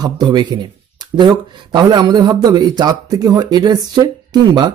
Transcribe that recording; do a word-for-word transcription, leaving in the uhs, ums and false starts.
ভাবতে হবে এখানে। যাই হোক, তাহলে আমাদের ভাবতে হবে এই চার থেকে হয় এটা এসছে কিংবা।